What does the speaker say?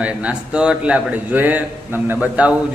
નાસ્તો એટલે આપણે જોઈએ, તમને બતાવું.